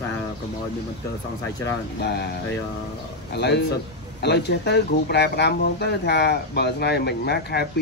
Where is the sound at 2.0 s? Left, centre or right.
Left.